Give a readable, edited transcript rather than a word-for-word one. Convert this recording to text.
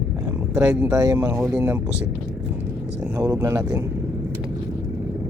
Mag-try din tayo manghuli ng pusit. So, hulog na natin.